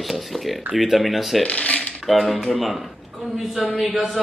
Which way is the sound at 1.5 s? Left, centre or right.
Left.